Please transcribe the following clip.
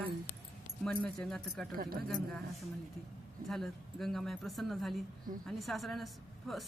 मन में चंगा तर कटोटी में गंगा, असं म्हणली ती. झालं, गंगामाया प्रसन्न झाली आणि सासऱ्यानं.